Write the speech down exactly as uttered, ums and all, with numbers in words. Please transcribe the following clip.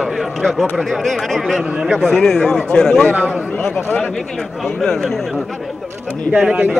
ఇంకా గోపురం. ఇంకా. ఇంకా.